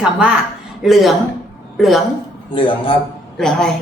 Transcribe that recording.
คำว่า เหลือง เหลือง เหลืองครับ เหลืองอะไร?